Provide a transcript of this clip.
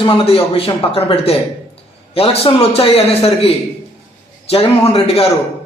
అన్నది ఒక విషయం పక్కన పెడితే, ఎలక్షన్లు వచ్చాయి అనేసరికి జగన్మోహన్ రెడ్డి గారు